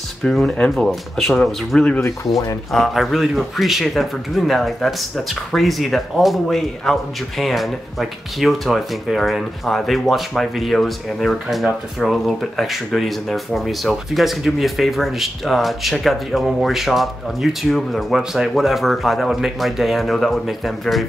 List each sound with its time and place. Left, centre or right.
0.2 s speech: centre